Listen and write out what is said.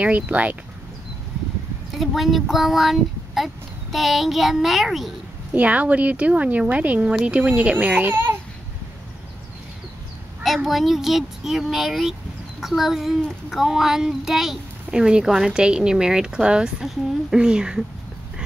Married like? When you go on a date and get married. Yeah, what do you do on your wedding? What do you do when you get married? And when you get your married clothes and go on a date. And when you go on a date in your married clothes? Mm-hmm. Yeah.